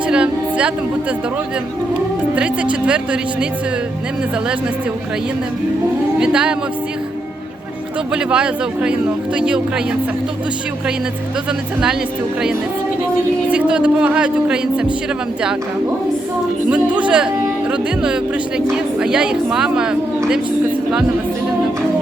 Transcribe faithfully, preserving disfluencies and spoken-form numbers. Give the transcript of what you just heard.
Вечора. Святом, будьте здорові! З тридцять четвертою річницею Днем Незалежності України. Вітаємо всіх, хто вболіває за Україну, хто є українцем, хто в душі українець, хто за національністю українець. Всі, хто допомагають українцям, щиро вам дякую. Ми дуже родиною Пришляків, а я їх мама, Демченко Світлана Васильівна.